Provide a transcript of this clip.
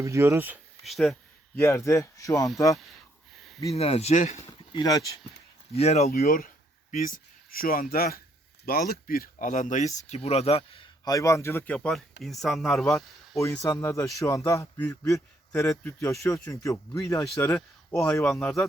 Biliyoruz. İşte yerde şu anda binlerce ilaç yer alıyor. Biz şu anda dağlık bir alandayız ki burada hayvancılık yapan insanlar var. O insanlar da şu anda büyük bir tereddüt yaşıyor. Çünkü bu ilaçları o hayvanlarda